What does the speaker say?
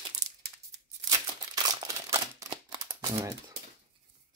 Alright.